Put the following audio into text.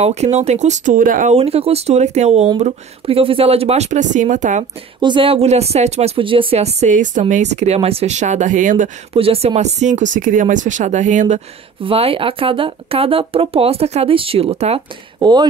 Que não tem costura, a única costura que tem é o ombro, porque eu fiz ela de baixo pra cima, tá? Usei a agulha 7, mas podia ser a 6 também, se queria mais fechada a renda, podia ser uma 5 se queria mais fechada a renda. Vai a cada proposta, cada estilo, tá? Hoje